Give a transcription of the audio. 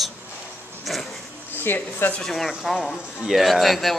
Yeah, if that's what you want to call them. Yeah. They look like they were.